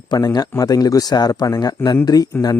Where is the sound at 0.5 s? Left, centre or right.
Left.